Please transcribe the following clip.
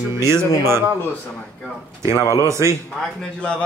Mesmo, mano. Lavar louça, Mike, ó. Tem lava-louça aí? Máquina de lavar.